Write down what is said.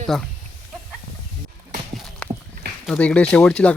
आता इकडे शेवटची लाकडं.